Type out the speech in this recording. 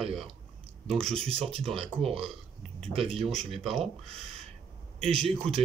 Donc je suis sorti dans la cour du pavillon chez mes parents et j'ai écouté.